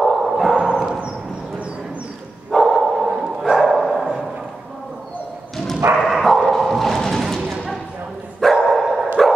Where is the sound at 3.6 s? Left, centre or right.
Centre.